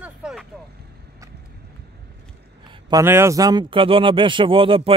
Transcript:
Stoji to. Pa ne, ja znam kad ona beše voda, pa